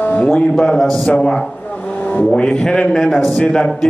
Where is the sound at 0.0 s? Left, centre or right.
Left.